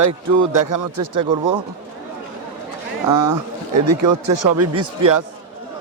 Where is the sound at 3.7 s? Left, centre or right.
Right.